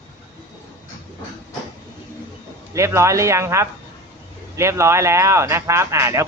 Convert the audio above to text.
เรียบร้อยหรือยังครับ เรียบร้อยแล้วนะครับเดี๋ยว